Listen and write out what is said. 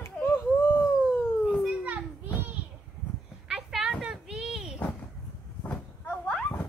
Woohoo! This is a bee. I found a bee. A what?